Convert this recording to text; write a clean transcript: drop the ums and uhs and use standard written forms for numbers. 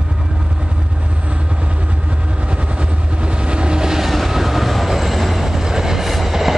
(no speech)